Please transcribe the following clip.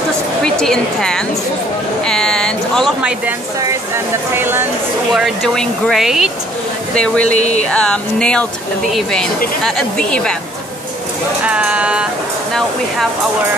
It was pretty intense, and all of my dancers and the talents were doing great. They really nailed the event. Now we have our